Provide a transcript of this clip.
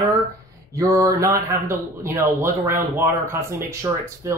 You're not having to, you know, lug around water, constantly make sure it's filled.